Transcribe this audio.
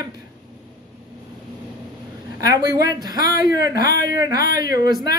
And we went higher and higher and higher. It was not